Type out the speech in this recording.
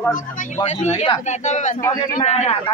बढ्दिनँ है त।